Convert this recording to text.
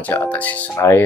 Raja atas Israel.